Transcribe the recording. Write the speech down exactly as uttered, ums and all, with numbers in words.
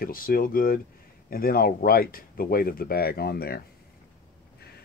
It'll seal good, and then I'll write the weight of the bag on there.